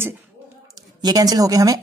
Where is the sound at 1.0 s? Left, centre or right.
Right.